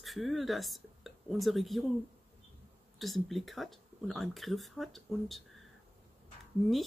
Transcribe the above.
Gefühl, dass unsere Regierung das im Blick hat und auch im Griff hat und nicht.